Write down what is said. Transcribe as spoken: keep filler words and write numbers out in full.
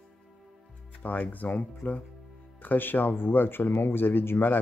Par exemple, très cher vous, actuellement vous avez du mal à